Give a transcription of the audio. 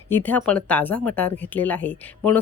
इथे आपण ताजा मटार घेतलेला आहे, म्हणून.